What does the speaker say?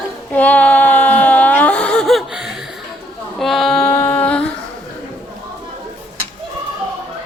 와. 와.